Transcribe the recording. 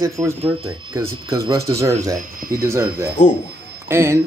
For his birthday, because Russ deserves that. He deserves that. Ooh. And